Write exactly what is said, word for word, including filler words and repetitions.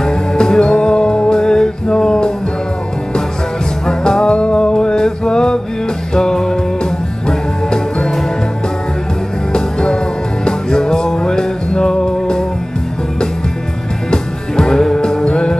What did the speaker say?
You'll always know I'll always love you so. You'll always know. Wherever.